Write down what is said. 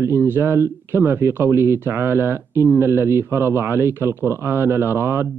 الإنزال، كما في قوله تعالى: إن الذي فرض عليك القرآن لراد.